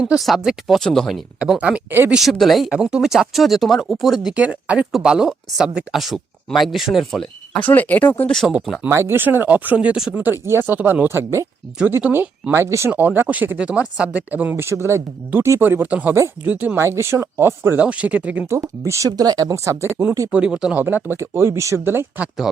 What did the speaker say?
কিন্তু সাবজেক্ট পছন্দ হয়নি এবং আমি এই বিশ্ববিদ্যালয়ে, এবং তুমি চাচ্ছ যে তোমার উপরের দিকের আরেকটু ভালো সাবজেক্ট আসুক মাইগ্রেশনের ফলে, আসলে এটাও কিন্তু সম্ভব না। মাইগ্রেশনের অপশন যেহেতু শুধুমাত্র ইয়েস অথবা নো থাকবে, যদি তুমি মাইগ্রেশন অন রাখো সেক্ষেত্রে তোমার সাবজেক্ট এবং বিশ্ববিদ্যালয় দুটি পরিবর্তন হবে। যদি তুমি মাইগ্রেশন অফ করে দাও সেক্ষেত্রে কিন্তু বিশ্ববিদ্যালয় এবং সাবজেক্ট কোনোটি পরিবর্তন হবে না, তোমাকে ওই বিশ্ববিদ্যালয়ে থাকতে হবে।